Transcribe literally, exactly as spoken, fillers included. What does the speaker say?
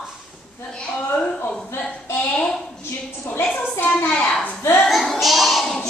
The O of vegetable. Let's all sound that out. V.